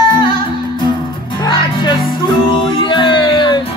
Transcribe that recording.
Back to school, yeah!